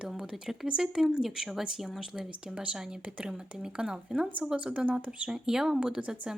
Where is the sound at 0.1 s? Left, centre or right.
Centre; by 5.3 s right.